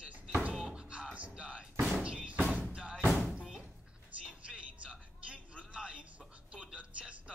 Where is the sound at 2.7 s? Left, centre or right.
Centre.